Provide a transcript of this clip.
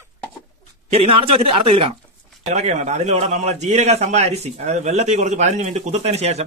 ശരി, ഇനി അടച്ചു വെച്ചിട്ട് അടുത്ത ഇതിൽ കാണാം. ഇറക്കുകയാണ് കേട്ടോ. അതിലൂടെ നമ്മളെ ജീരക സംഭ അരിസി, അതായത് വെള്ളത്തിൽ കുറച്ച് 15 മിനിറ്റ് കുതിർത്തതിന് ശേഷം.